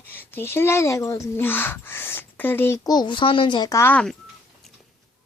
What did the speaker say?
되게 실례되거든요. 그리고 우선은 제가.